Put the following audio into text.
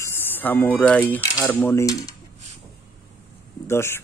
Samurai harmony 10।